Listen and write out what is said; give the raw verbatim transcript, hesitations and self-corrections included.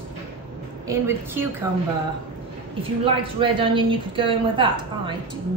In with cucumber. If you liked red onion, you could go in with that. I do.